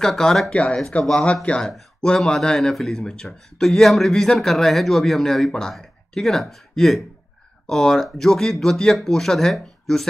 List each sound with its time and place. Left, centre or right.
0.0 s speech: centre
0.5 s speech: left; by 10.0 s centre